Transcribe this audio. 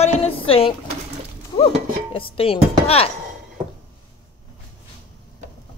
In the sink. Whew, that steam is hot.